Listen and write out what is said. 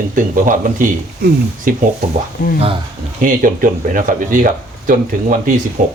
ตึงๆ ไปฮอดวันที่ 16 พุ่นบ่ เฮจนๆ ไปนะครับ เอฟซีครับ จนถึงวันที่ 16